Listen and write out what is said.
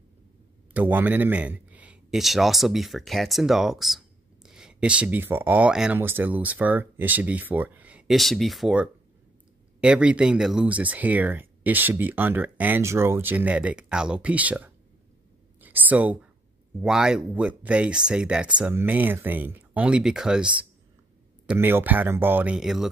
The woman and the man. It should also be for cats and dogs. It should be for all animals that lose fur. It should be for everything that loses hair. It should be under androgenetic alopecia. So why would they say that's a man thing? Only because the male pattern balding, it looks